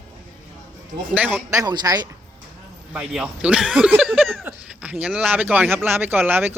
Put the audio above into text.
ถือว่าคุ้ม ได้ของใช้ ใบเดียว ถือ อ่ะงั้นลาไปก่อนครับ ลาไปก่อนลาไปก่อน.